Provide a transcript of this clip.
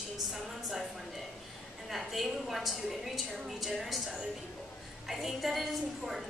Change someone's life one day, and that they would want to, in return, be generous to other people. I think that it is important.